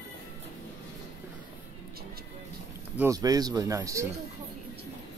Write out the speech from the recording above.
Gingerbread. Those beers will be nice tonight. Bagel, coffee and tea.